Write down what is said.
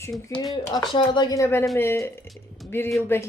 Çünkü aşağıda yine benim bir yıl.